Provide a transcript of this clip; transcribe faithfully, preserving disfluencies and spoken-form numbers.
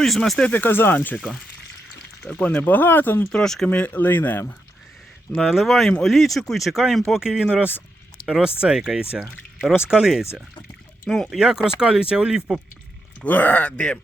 Змастити казанчика. Тако небагато, ну трошки ми лейнемо. Наливаємо олійчику і чекаємо, поки він роз... розцейкається, розкалиться. Ну, як розкалюється олів по. Уа, дим.